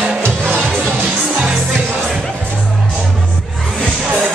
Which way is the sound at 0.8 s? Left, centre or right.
Centre.